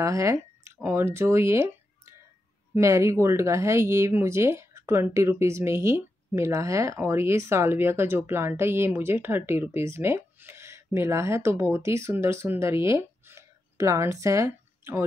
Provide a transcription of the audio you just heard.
है। और जो ये मैरीगोल्ड का है ये मुझे 20 रुपीज़ में ही मिला है। और ये साल्विया का जो प्लांट है ये मुझे 30 रुपीज़ में मिला है। तो बहुत ही सुंदर सुंदर ये प्लांट्स हैं। और।